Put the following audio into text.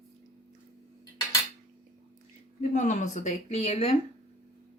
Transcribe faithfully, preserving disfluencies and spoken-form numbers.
Limonumuzu da ekleyelim.